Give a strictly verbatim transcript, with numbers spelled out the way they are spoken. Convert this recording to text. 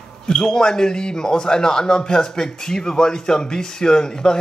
So, meine Lieben, aus einer anderen Perspektive, weil ich da ein bisschen, ich mache